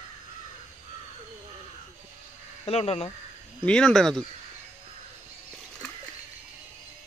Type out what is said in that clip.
വല്ലതും ഉണ്ടോ? മീനുണ്ട് അതിനകത്ത്.